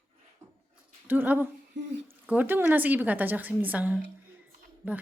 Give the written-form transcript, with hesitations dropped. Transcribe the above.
Dur abu. Gördün mü nasıl ibik atacak şimdi sana? Bak.